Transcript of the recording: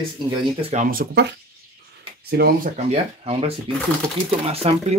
Ingredientes que vamos a ocupar. Si lo vamos a cambiar a un recipiente un poquito más amplio.